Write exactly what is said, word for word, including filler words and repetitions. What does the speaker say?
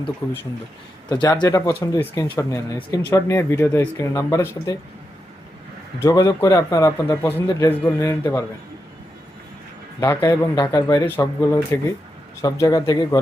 কিন্তু খুবই সুন্দর। তো যার যেটা পছন্দ স্ক্রিনশট নিয়ে নেন। স্ক্রিনশট নিয়ে ভিডিওতে স্ক্রিনের নাম্বারের সাথে যোগাযোগ করে আপনারা আপনাদের পছন্দের ড্রেসগুলো নিয়ে নিতে পারবেন। ঢাকা এবং ঢাকার বাইরে সবগুলো থেকে, সব জায়গা থেকে।